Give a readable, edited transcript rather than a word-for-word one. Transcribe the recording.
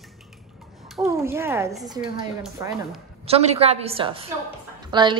Oh yeah, this is how you're going to fry them. Do you want me to grab you stuff? No. Well, I